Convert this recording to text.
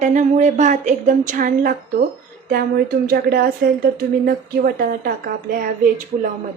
वाटाण्यामुळे भात एकदम छान लागतो, त्यामुळे तुमच्याकडे असेल तर तुम्ही नक्की वाटाणा टाका आपल्या ह्या व्हेज पुलावमध्ये.